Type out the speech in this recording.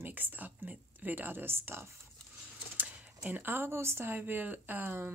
Mixed up with other stuff. In August I will.